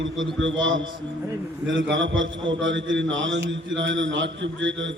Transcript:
కూడుకొని ప్రభా, నేను ఘనపరచుకోవడానికి, నిన్ను ఆనందించి ఆయన నాట్యం చేయడానికి.